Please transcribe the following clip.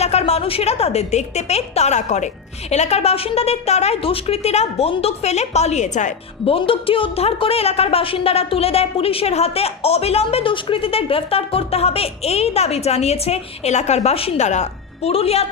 এলাকার মানুষেরা তাদের দেখতে পেয়ে তাড়া করে। এলাকার বাসিন্দাদের তাড়ায় দুষ্কৃতীরা বন্দুক ফেলে পালিয়ে যায়। বন্দুকটি উদ্ধার করে এলাকার বাসিন্দারা তুলে দেয় পুলিশের হাতে। অবিলম্বে দুষ্কৃতীদের গ্রেফতার করতে হবে, এই দাবি জানিয়েছে এলাকার বাসিন্দারা। পুরুলিয়া।